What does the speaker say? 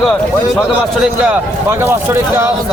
পাকা 500 টাকা, পাকা 500 টাকা।